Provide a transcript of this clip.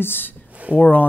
or on